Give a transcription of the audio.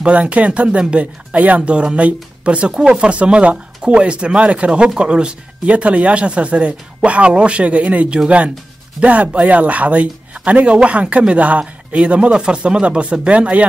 Badankeen tan dambe ayaan doorannay, balse kuwa farsamada, kuwa isticmaali kara hubka culus iyo taliyayaasha sarsare waxaa loo sheegay inay joogaan. Dahab ayaa la xaday. Aniga waxaan ka mid ahaa ciidamada farsamada, balse been ayaan.